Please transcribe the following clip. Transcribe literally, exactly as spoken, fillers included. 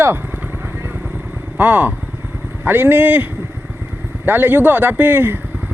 Ha. Hari ni dalam juga tapi.